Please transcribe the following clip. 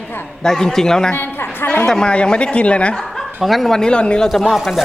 ได้จริง ๆ แล้วนะ แม่นค่ะ ตั้งแต่มายังไม่ได้กินเลยนะ เพราะงั้นวันนี้เราจะมอบกันแบบ